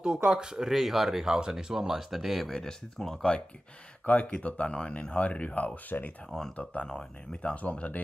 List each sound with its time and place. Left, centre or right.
0.0 s speech: centre
2.4 s speech: centre
4.0 s speech: left
7.5 s speech: left